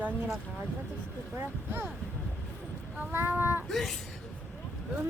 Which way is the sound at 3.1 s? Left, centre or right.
Right.